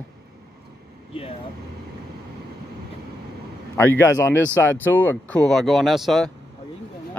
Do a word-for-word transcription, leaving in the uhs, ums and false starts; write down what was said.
Yeah. Are you guys on this side too? Or cool if I go on that side? Oh, you can go on that.